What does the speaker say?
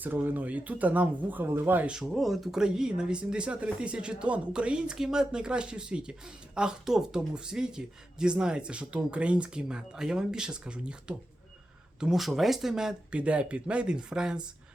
Сировиною. І тут нам в вуха вливають, що от Україна, 83 тисячі тонн, український мед найкращий в світі. А хто в тому в світі дізнається, що то український мед? А я вам більше скажу, ніхто. Тому що весь той мед піде під Made in France.